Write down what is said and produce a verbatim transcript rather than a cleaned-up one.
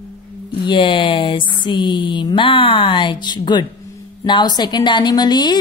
Yes, see, match. Good. Now second animal is.